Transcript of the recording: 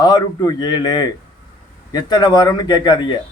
6 to 7. எத்தனை வாரம்னு கேட்காதீங்க.